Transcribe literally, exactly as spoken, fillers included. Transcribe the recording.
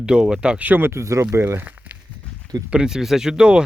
Чудово. Так, що ми тут зробили? Тут, в принципі, все чудово.